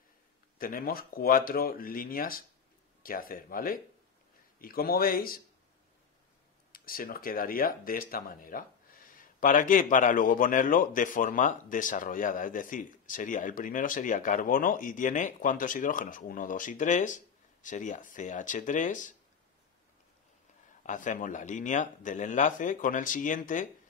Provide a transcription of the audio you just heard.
Tenemos cuatro líneas que hacer, ¿vale? Y como veis, se nos quedaría de esta manera. ¿Para qué? Para luego ponerlo de forma desarrollada. Es decir, el primero sería carbono y tiene ¿cuántos hidrógenos? 1, 2 y 3. Sería CH3. Hacemos la línea del enlace con el siguiente.